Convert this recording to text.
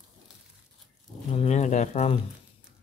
Dalamnya ada RAM.